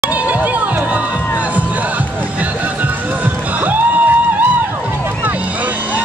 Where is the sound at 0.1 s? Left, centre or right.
Right.